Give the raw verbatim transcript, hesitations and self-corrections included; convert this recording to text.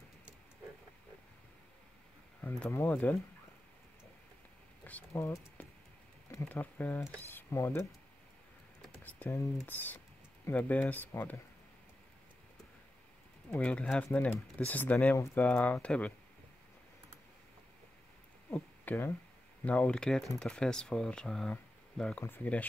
And the model, export interface model extends the base model. We will have the name. This is the name of the table. Okay, now we'll create interface for uh, the configuration.